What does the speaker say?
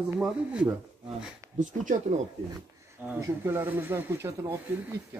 Qiziqmadik bunga. Biz ko'chatini olib keldik. O'sha ukalarimizdan ko'chatini olib kelib ekkan.